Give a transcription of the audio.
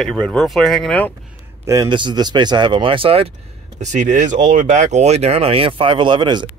Your red Roadflare hanging out. Then this is the space I have on my side. The seat is all the way back, all the way down. I am 5'11", as